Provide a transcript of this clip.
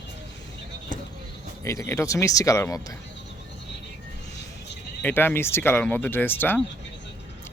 এই দেখেন, এটা হচ্ছে মিষ্টি কালার মধ্যে, এটা মিষ্টি কালার মধ্যে ড্রেসটা।